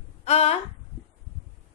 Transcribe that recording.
A.